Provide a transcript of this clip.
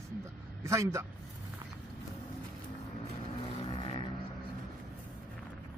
이상입니다.